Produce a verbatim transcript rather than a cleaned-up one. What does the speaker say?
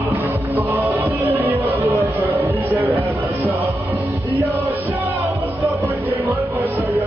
Fatih yapılacak mücevher taşa. Yaşa Mustafa Kemal Paşa.